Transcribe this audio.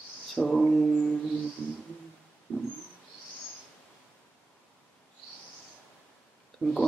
So.